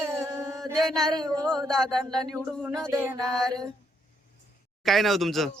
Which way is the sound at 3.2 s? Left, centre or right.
Centre.